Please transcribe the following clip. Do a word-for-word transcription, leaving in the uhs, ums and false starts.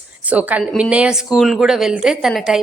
So కన్ Minnaiah school కూడా వెళ్తే తన టైం.